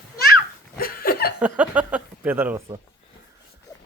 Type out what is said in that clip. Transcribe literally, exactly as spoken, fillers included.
배달 왔어.